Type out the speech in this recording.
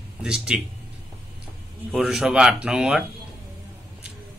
District, পৌরসভা ৮ নং word.